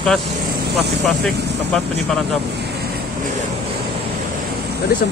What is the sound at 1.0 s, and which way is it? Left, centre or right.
Speech, centre.